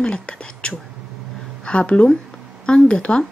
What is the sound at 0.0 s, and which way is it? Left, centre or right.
A woman's voice, left.